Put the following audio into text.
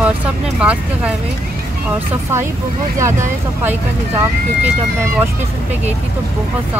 और सब ने मास्क लगाए हुए और सफाई बहुत ज़्यादा है, सफाई का निज़ाम, क्योंकि जब मैं वॉश बेसिन पे गई थी तो बहुत।